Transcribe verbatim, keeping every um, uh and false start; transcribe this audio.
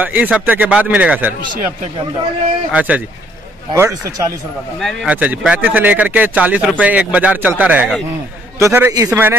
इस हफ्ते के बाद मिलेगा सर? इसी हफ्ते के अंदर। अच्छा जी, और पैंतीस से चालीस रुपए का। अच्छा जी, पैंतीस से लेकर के चालीस रुपए एक बाजार चलता रहेगा। तो सर इस महीने।